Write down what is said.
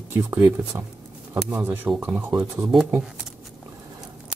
Штатив крепится. Одна защелка находится сбоку.